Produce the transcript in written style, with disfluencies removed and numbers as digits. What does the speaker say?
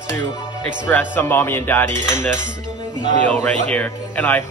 To express some mommy and daddy in this meal right here, and I